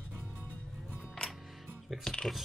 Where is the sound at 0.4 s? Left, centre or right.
Left.